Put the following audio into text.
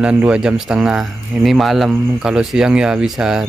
2,5 jam. Ini malam, kalau siang ya bisa.